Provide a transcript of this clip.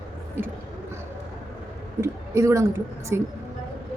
ఇట్లా ఇట్లా ఇది కూడా ఇట్లా సేమ్.